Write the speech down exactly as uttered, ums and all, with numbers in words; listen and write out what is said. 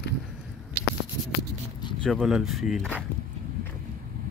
Jabal al-Fil.